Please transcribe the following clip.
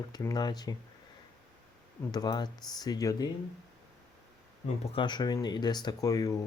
В кімнаті 21. Ну, поки що він іде з такою.